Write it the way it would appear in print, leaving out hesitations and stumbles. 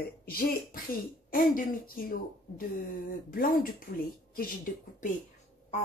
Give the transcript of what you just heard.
J'ai pris un demi-kilo de blanc du poulet que j'ai découpé.